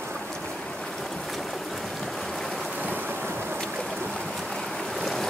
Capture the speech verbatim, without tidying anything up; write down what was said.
(no speech)